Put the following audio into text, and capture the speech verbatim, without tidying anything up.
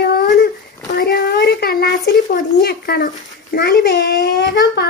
ഓരോന്ന് ഓരോരോ കള്ളാസിൽ പൊതിഞ്ഞെക്കണം, എന്നാൽ വേഗം.